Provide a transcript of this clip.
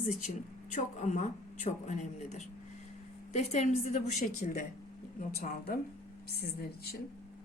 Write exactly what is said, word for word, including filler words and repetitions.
İçin çok ama çok önemlidir. Defterimizde de bu şekilde not aldım sizler için.